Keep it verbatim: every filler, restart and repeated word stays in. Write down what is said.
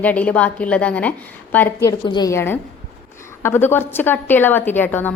അടിയിൽ ബാക്കിയുള്ളത് അങ്ങനെ പരത്തിയെടുക്കുകയും ചെയ്യാണ്. അപ്പോൾ ഇത് കുറച്ച് കട്ടിയുള്ള പത്തിരി കേട്ടോ.